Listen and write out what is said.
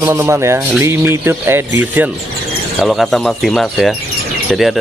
Teman-teman ya, limited edition kalau kata Mas Dimas ya. Jadi ada.